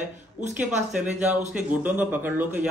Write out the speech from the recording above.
उसके पास चले जाओ, उसके गोडों को पकड़ लो कि।